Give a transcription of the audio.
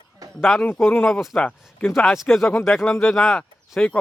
দারুণ করুণ অবস্থা। কিন্তু আজকে যখন দেখলাম যে না, সেই।